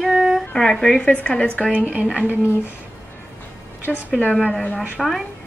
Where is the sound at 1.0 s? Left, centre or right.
Left.